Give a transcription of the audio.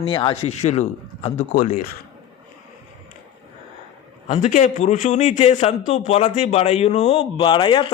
ఆ శిష్యులు అందుకోలేరు. అందుకే పురుషుని చే సంతు పొలతి బడయును బడయ.